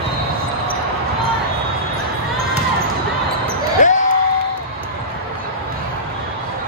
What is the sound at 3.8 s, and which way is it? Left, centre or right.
Basketball bounce, left.